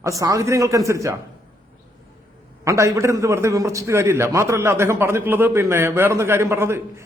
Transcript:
അത് സാഹചര്യങ്ങൾക്കനുസരിച്ചാ. അണ്ടാ ഇവിടെ ഇരുന്നിട്ട് വെറുതെ വിമർശിച്ചിട്ട് കാര്യമില്ല. മാത്രമല്ല അദ്ദേഹം പറഞ്ഞിട്ടുള്ളത് പിന്നെ വേറൊന്ന് കാര്യം പറഞ്ഞത്,